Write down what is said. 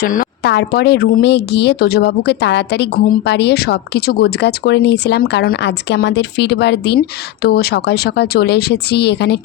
জন্য। তারপরে রুমে গিয়ে তোজবাবুকে তাড়াতাড়ি ঘুম পাড়িয়ে সব কিছু গোছগাছ করে নিয়েছিলাম, কারণ আজকে আমাদের ফিরবার দিন। তো সকাল সকাল চলে এসেছি এখানে।